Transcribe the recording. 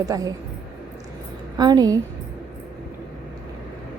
आहे. आणि.